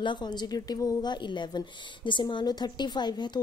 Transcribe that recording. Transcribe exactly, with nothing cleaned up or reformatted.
Consecutive होगा eleven. जैसे मान लो थर्टी फाइव है तो।